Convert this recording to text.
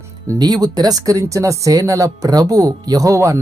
నీవు తిరస్కరించిన సేనల ప్రభు యెహోవా.